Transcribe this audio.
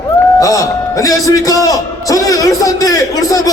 안녕하십니까. 저는 울산대 울산바.